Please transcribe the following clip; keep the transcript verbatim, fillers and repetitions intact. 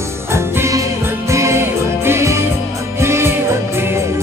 Addio, addio, addio, addio, addio.